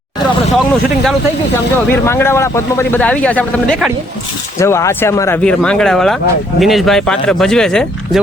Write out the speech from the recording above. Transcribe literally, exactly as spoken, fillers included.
મિત્રો, આપણે સોંગનું શૂટિંગ ચાલુ થઈ ગયું છે. આમ જો, વીર માંગડાવાળા, પદ્માવતી બધા આવી ગયા છે. આપણે તમને દેખાડીએ. જો, આ છે અમારા વીર માંગડાવાળા દિનેશભાઈ, પાત્ર ભજવે છે. જો.